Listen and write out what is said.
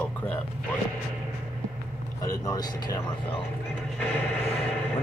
Oh crap, what? I didn't notice the camera fell.